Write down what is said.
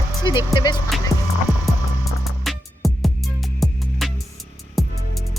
দেখতে বেশ ভালো লাগে।